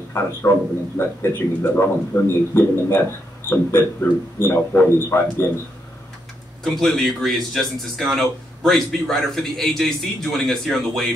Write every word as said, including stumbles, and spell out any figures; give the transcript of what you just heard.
Kind of struggled against Mets pitching is that Ronald Acuna has given the Mets some fits through, you know, four of these five games. Completely agree. It's Justin Toscano, Braves beat writer for the A J C, joining us here on The Wave.